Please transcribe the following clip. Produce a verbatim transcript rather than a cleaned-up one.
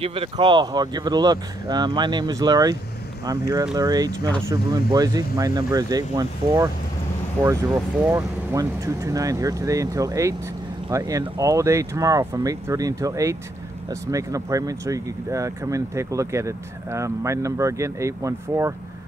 Give it a call or give it a look. Uh, my name is Larry. I'm here at Larry H. Miller Subaru in Boise. My number is eight one four, four zero four, one two two nine. Here today until eight, uh, and all day tomorrow from eight thirty until eight. Let's make an appointment so you can uh, come in and take a look at it. Um, my number again, eight one four,